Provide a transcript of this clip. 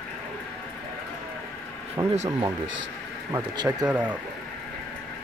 Fungus Among Us. I'm about to check that out.